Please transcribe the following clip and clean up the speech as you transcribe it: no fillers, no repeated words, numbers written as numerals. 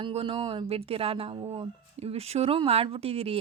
ಹಂಗೂ ಬಿಡ್ತೀರಾ? ನಾವು ಶುರು ಮಾಡಿಬಿಟ್ಟಿದ್ದೀರಿ.